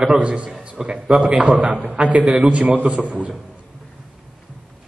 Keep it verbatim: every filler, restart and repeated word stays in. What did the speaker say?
Proprio così silenzio. Ok, però perché è importante, anche delle luci molto soffuse.